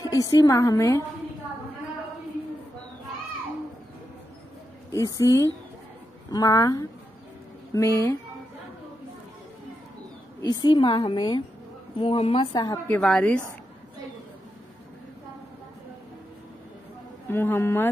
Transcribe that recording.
इसी माह में मुहम्मद साहब के वारिस, मुहम्मद।